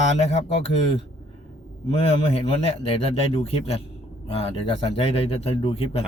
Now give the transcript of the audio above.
นะครับก็คือ เมื่อเห็นวันเนี้ยเดี๋ยวจะได้ดูคลิปกัน เดี๋ยวจะสันใจได้ดูคลิปกัน